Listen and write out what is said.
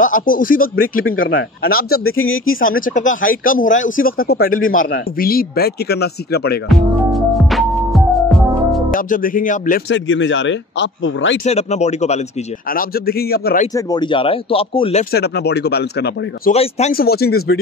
आपको उसी वक्त ब्रेक क्लिपिंग करना है। एंड आप जब देखेंगे कि सामने चक्का का हाइट कम हो रहा है, उसी वक्त आपको पेडल भी मारना है। व्हीली बैठ के करना सीखना पड़ेगा। आप जब देखेंगे आप लेफ्ट साइड गिरने जा रहे हैं, आप राइट साइड अपना बॉडी को बैलेंस कीजिए। एंड आप जब देखेंगे आपका right side body जा रहा है तो आपको लेफ्ट साइड अपना बॉडी को बैलेंस करना पड़ेगा। So guys, thanks for watching this video.